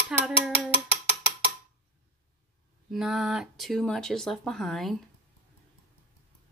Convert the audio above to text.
Powder. Not too much is left behind.